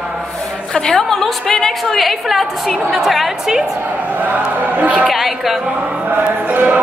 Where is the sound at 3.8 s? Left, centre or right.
Right.